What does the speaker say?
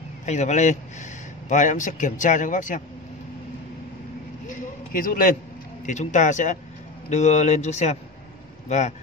Thanh giờ lên và em sẽ kiểm tra cho các bác xem. Khi rút lên thì chúng ta sẽ đưa lên cho xem và.